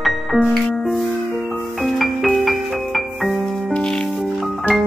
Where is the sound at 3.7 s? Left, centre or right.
Centre.